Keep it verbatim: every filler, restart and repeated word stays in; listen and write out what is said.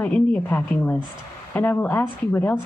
My India packing list, and I will ask you what else.